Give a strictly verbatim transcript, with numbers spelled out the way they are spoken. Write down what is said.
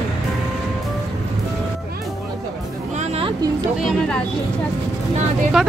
না না, তিনশোতেই আমরা রাজি হচ্ছি। না। কত?